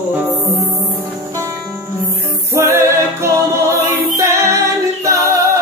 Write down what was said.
Fue como intentar.